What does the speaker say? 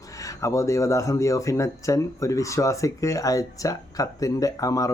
അപ്പോൾ ദേവദാസൻ തിയോഫിനച്ചൻ ഒരു വിശ്വാസിക്ക് അയച്ച കത്തിന്റെ ആ